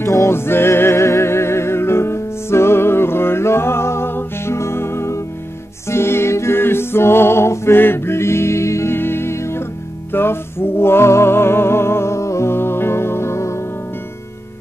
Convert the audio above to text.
Ton zèle se relâche, si tu sens faiblir ta foi.